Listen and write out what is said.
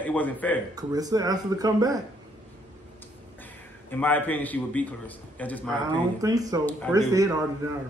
It wasn't fair. Claressa asked her to come back. In my opinion, she would beat Claressa. That's just my opinion. I don't think so. Claressa hit harder than her.